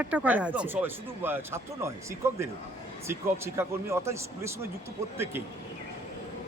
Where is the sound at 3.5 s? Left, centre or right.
Centre.